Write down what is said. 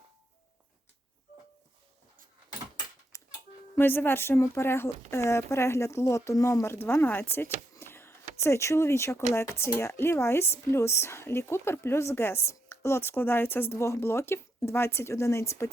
Ми завершуємо перегляд лоту номер 12. Це чоловіча колекція Levi's плюс Lee Cooper плюс Guess. Лот складається з двох блоків, 20 одиниць по